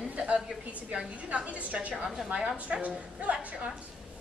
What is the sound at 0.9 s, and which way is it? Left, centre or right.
A woman's voice, right.